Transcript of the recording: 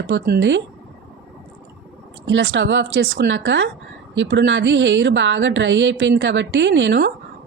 సరిపోతుంది. ఇలా stove off చేసుకున్నాక ఇప్పుడు నాది హెయిర్ బాగా డ్రై అయిపోయింది కాబట్టి నేను